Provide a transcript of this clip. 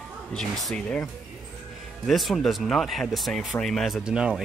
As you can see there. This one does not have the same frame as the Denali.